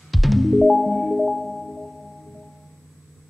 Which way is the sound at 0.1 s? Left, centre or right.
Centre.